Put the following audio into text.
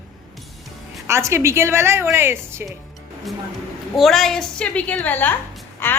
আজকে বিকেলবেলায় ওরা এসছে, ওরা এসছে বিকেলবেলা। আর।